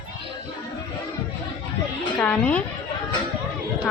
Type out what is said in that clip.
కానీ.